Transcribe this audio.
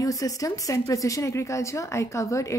Systems and precision agriculture, I covered it.